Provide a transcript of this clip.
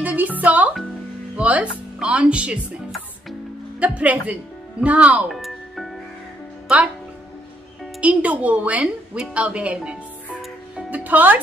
That we saw was consciousness, the present, now, but interwoven with awareness. The third